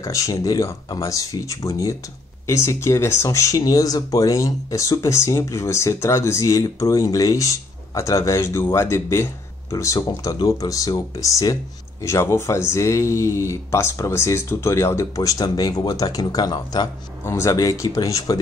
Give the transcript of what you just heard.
A caixinha dele, ó, Amazfit, bonito. Esse aqui é a versão chinesa, porém é super simples você traduzir ele para o inglês através do ADB, pelo seu computador, pelo seu PC. Eu já vou fazer e passo para vocês o tutorial depois também, vou botar aqui no canal, tá? Vamos abrir aqui para a gente poder